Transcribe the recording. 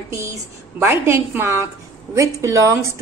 Piece by Dentmark, which belongs